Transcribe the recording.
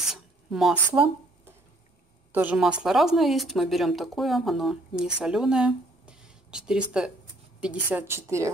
Масло. Тоже масло разное есть. Мы берем такое, оно не соленое. 454